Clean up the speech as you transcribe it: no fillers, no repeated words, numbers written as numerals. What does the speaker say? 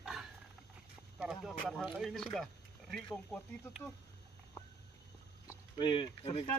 Ini sudah. Rikong kuat itu tuh. Wih, ini.